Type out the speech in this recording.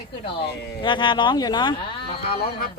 ราคาร้องอยู่เนาะ ราคาร้องครับ